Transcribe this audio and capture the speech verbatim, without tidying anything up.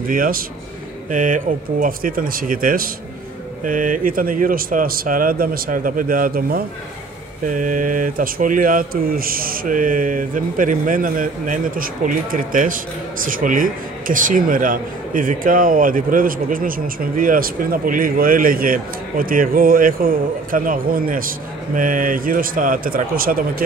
Ομοσπονδίας, ε, όπου αυτοί ήταν οι εισηγητές. Ε, ήταν γύρω στα σαράντα με σαράντα πέντε άτομα. Ε, τα σχόλιά τους ε, δεν περιμένανε να είναι τόσο πολλοί κριτές στη σχολή και σήμερα, ειδικά ο αντιπρόεδρος της Παγκόσμιας Ομοσπονδίας πριν από λίγο έλεγε ότι εγώ έχω, κάνω αγώνες με γύρω στα τετρακόσια άτομα και